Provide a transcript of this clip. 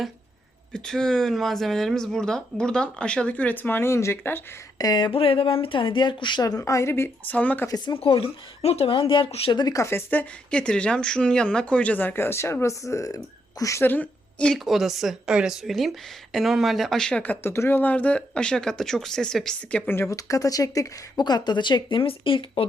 Bütün malzemelerimiz burada. Buradan aşağıdaki üretimhaneye inecekler. Buraya da ben bir tane diğer kuşlardan ayrı bir salma kafesimi koydum. Muhtemelen diğer kuşları da bir kafeste getireceğim. Şunun yanına koyacağız arkadaşlar. Burası kuşların ilk odası, öyle söyleyeyim. Normalde aşağı katta duruyorlardı. Aşağı katta çok ses ve pislik yapınca bu kata çektik. Bu katta da çektiğimiz ilk oda.